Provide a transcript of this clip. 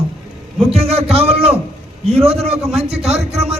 ముఖ్యంగా కావలిలో ఈ రోజున ఒక మంచి కార్యక్రమాన్ని.